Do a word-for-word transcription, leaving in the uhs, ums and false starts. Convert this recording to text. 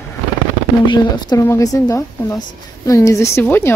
Мы уже второй магазин, да, у нас? Ну, не за сегодня.